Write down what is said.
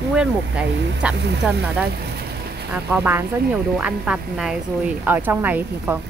Nguyên một cái trạm dừng chân ở đây. Có bán rất nhiều đồ ăn vặt này, rồi ở trong này thì có.